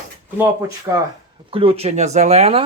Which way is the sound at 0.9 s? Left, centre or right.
Centre.